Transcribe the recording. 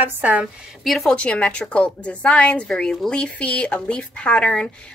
Have some beautiful geometrical designs, very leafy, a leaf pattern.